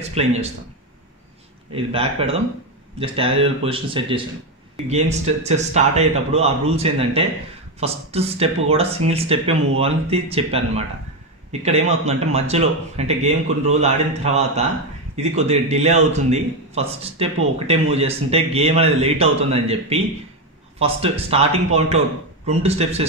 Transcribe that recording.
Explain చేస్తాను. ఇది back పెడదాం. Just as usual position set చేశాను. Game chess start అయ్యేటప్పుడు ఆ రూల్స్ ఏంటంటే ఫస్ట్ స్టెప్ కూడా సింగిల్ స్టెప్పే మూవ్ అని చెప్పారనమాట. ఇక్కడ ఏమవుతుందంటే మధ్యలో అంటే గేమ్ కొన్ని రోజులు ఆడిన తర్వాత ఇది కొద్దిగా డిలే అవుతుంది. ఫస్ట్ స్టెప్ ఒకటే మూవ్ చేస్తుంటే గేమ్ అనేది లేట్ అవుతుందని చెప్పి ఫస్ట్ స్టార్టింగ్ పాయింట్లో రెండు స్టెప్స్.